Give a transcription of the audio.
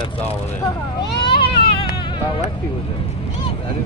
That's all of it. I thought Lexi was in. I didn't.